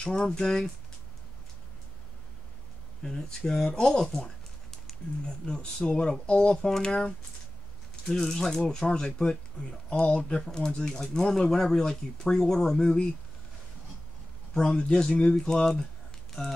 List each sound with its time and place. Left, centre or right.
0.0 s speech: centre
3.0 s speech: centre
5.2 s speech: left
7.9 s speech: centre
10.9 s speech: centre
14.5 s speech: centre
16.3 s a sound: centre